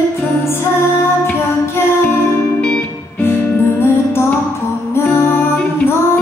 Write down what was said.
깊은 새벽에 눈을 떠보면.